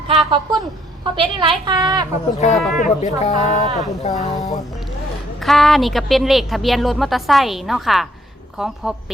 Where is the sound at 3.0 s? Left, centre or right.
Left.